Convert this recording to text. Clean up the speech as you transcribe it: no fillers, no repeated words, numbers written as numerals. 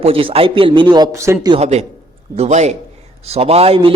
25 IPL mini অপশনটি হবে দুবাইয়ে। সবাই মিলে।